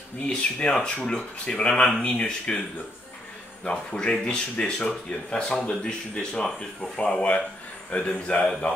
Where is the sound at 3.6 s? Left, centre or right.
Centre.